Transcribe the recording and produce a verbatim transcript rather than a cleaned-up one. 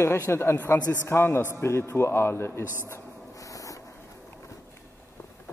Ausgerechnet ein Franziskaner-Spirituale ist.